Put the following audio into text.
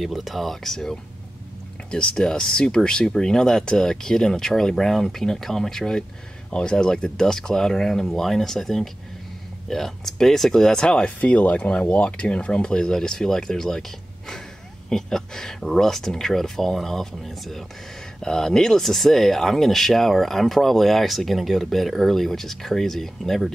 Able to talk. So just super, super, you know that kid in the Charlie Brown Peanut comics, right? Always has like the dust cloud around him, Linus, I think. Yeah, it's basically, that's how I feel like when I walk to and from places. I just feel like there's like, you know, rust and crud falling off of me. So needless to say, I'm going to shower. I'm probably actually going to go to bed early, which is crazy. Never